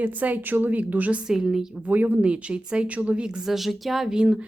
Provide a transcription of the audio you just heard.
Цей чоловік дуже сильний, войовничий. Цей чоловік за життя він.